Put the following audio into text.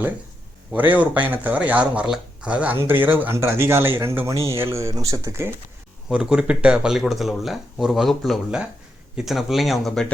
ஒரே ஒரு பையனை தவிர யாரும் வரல. அதாவது அன்று இரவு, அன்று அதிகாலை 2:07 ஒரு குறிப்பிட்ட பள்ளிக்கூடத்தில் உள்ள ஒரு வகுப்பில் உள்ள இத்தனை பிள்ளைங்க அவங்க பெட்.